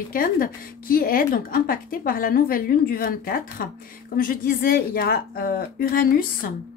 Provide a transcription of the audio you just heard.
Week-end qui est donc impacté par la nouvelle lune du 24. Comme je disais, il y a Uranus.